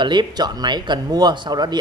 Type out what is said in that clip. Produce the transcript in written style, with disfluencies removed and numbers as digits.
Clip chọn máy cần mua, sau đó điện.